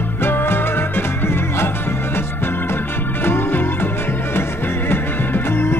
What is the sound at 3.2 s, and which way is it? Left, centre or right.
Music, left.